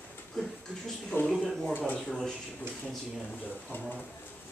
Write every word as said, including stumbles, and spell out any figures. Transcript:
Could, could you speak a little bit more about his relationship with Kinsey and uh, Pomeroy?